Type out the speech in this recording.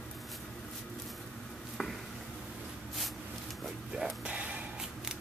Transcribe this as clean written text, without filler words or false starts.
Like that.